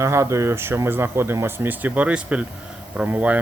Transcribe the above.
Нагадую, що ми знаходимося в місті Бориспіль, промиваємо.